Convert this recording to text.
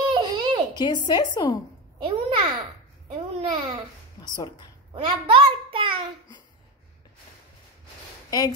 ¿Qué es eso? Es una mazorca. Una torca.